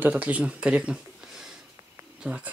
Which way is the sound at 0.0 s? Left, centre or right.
Centre.